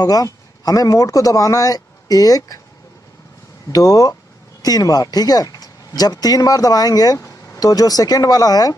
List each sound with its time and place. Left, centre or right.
0.0 s speech: left
3.7 s speech: left